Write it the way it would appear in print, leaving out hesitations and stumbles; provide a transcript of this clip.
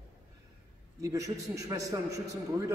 Liebe Schützenschwestern und Schützenbrüder,